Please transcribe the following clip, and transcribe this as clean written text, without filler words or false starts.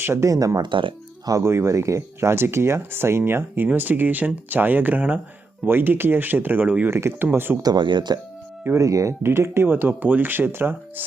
ಶ್ರದ್ಧೆಯಿಂದ ಮಾಡ್ತಾರೆ. ಹಾಗೂ ಇವರಿಗೆ ರಾಜಕೀಯ, ಸೈನ್ಯ, ಇನ್ವೆಸ್ಟಿಗೇಷನ್, ಛಾಯಾಗ್ರಹಣ, ವೈದ್ಯಕೀಯ ಕ್ಷೇತ್ರಗಳು ಇವರಿಗೆ ತುಂಬ ಸೂಕ್ತವಾಗಿರುತ್ತೆ. ಇವರಿಗೆ ಡಿಟೆಕ್ಟಿವ್ ಅಥವಾ ಪೊಲೀಸ್ ಕ್ಷೇತ್ರ,